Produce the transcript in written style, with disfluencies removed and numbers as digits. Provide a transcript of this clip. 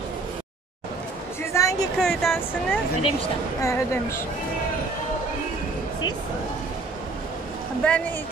Siz hangi köydensiniz? Ödemiş'ten. Ödemiş. Siz? Ben.